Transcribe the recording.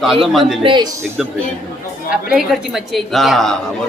ताजं माल दिले. फ्रेश. एकदम फ्रेश, एकदम. आपल्या इकडची मच्छी आहे ती. हा, बरोबर.